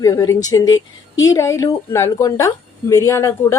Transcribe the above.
వివరించింది. ఈ రైలు నల్గొండ, మిర్యాలగూడ,